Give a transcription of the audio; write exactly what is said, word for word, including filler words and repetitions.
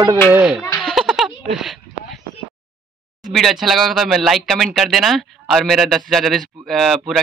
Video अच्छा लगा तो मैं लाइक कमेंट कर देना और मेरा दस हज़ार जल्दी पूरा।